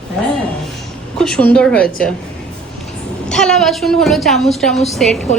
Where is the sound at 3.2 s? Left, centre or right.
Centre.